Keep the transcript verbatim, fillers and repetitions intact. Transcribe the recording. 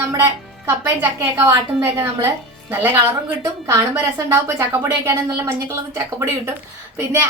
നമ്മുടെ കപ്പയും ചക്കയൊക്കെ വാട്ടുമ്പോഴൊക്കെ നമ്മൾ നല്ല കളറും കിട്ടും, കാണുമ്പോൾ രസം ഉണ്ടാവും. ഇപ്പൊ ചക്കപ്പൊടിയൊക്കെ ആണെങ്കിൽ നല്ല മഞ്ഞ കളർ ചക്കപ്പൊടി കിട്ടും. പിന്നെ.